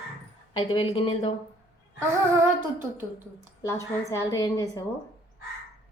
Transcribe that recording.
5000 గిన్నెలు తోము. తు తు తు తు. Last month salary ఏం చేసావు?